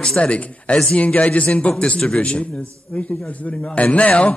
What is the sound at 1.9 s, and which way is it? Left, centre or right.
A man's voice, centre.